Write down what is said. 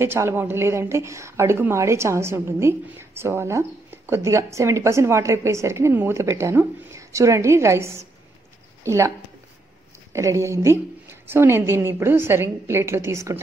చాలా బాగుంటుంది, లేదంటే అడుగు మాడే ఛాన్స్ ఉంటుంది. సో అలా కొద్దిగా 70% వాటర్ అయిపోయేసరికి నేను మూత పెట్టాను. చూడండి, రైస్ ఇలా రెడీ అయింది. సో నేను దీన్ని ఇప్పుడు సర్వింగ్ ప్లేట్లో తీసుకుంటాను.